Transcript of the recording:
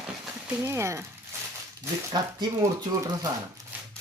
Cutting ചെയ്യാനാ? ഇത് കത്തി മൂർച്ചു കൂട്ടുന്ന സാധനം.